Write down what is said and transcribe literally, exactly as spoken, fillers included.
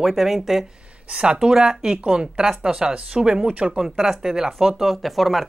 Huawei P veinte satura y contrasta, o sea, sube mucho el contraste de las fotos de forma